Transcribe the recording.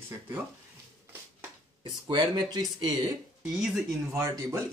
सकते हो, square matrix A is invertible।